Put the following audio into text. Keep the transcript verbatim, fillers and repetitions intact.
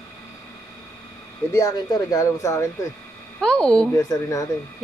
Hindi akin to, regalo mo sa akin to eh. Oo. Anniversary natin.